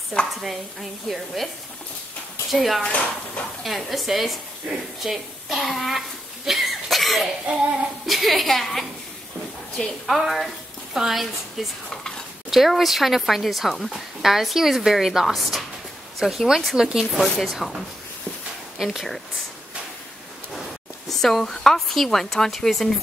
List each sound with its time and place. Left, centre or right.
0.4 s speech: centre
2.5 s speech: centre
4.6 s speech: right
5.0 s a sound: centre
7.5 s child singing: centre
8.1 s speech: centre
10.0 s a woman's voice: centre
17.0 s speech: centre
18.9 s speech: centre
21.1 s speech: centre